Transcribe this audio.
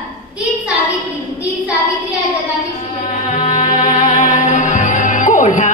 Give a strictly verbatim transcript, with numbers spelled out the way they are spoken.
तीच सावित्री, तीच सावित्री या जगाची. कोल्हा.